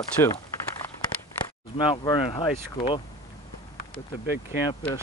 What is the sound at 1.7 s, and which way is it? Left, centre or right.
Speech, centre.